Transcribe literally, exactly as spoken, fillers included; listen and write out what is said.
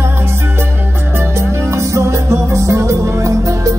Soy como soy.